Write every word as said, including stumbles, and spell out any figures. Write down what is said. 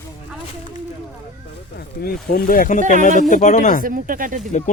তুমি ফোন দিয়ে এখনো ক্যামেরা ধরতে পারো না? মুখটা কাটে দিবি।